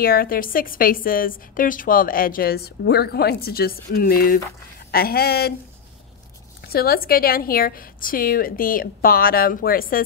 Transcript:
Here, there's 6 faces, there's 12 edges. We're going to just move ahead. So let's go down here to the bottom where it says